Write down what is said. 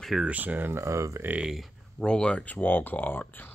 Comparison of a Rolex wall clock.